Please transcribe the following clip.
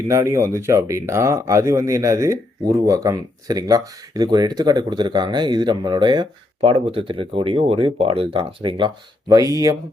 பின்னாடியும் வந்துச்சு அப்படின்னா அது வந்து என்னது? உருவகம். சரிங்களா? இதுக்கு ஒரு எடுத்துக்காட்டு கொடுத்துருக்காங்க. இது நம்மளுடைய பாடப்புத்தகத்தில் இருக்கக்கூடிய ஒரு பாடல் தான். சரிங்களா? வையம்.